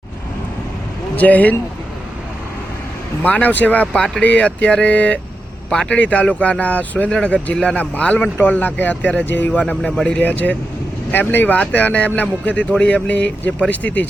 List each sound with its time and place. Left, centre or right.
1.1 s speech: centre
3.2 s speech: centre